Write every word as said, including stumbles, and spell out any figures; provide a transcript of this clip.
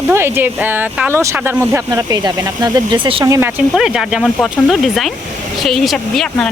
এই যে আহ, কালো সাদার মধ্যে আপনারা পেয়ে যাবেন। আপনাদের ড্রেসের সঙ্গে ম্যাচিং করে যার যেমন পছন্দ ডিজাইন, সেই হিসাব দিয়ে আপনারা।